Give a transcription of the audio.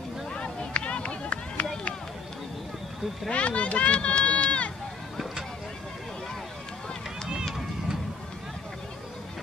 Tú tres y los dos puntos.